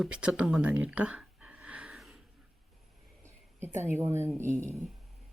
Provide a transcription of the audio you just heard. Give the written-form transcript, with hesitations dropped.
비쳤던 건 아닐까? 일단 이거는 이